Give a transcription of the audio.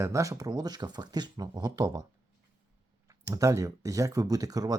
Наша проводочка фактично готова. Далі, як ви будете керувати?